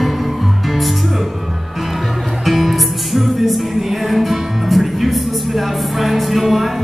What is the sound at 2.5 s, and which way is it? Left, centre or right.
Music, centre.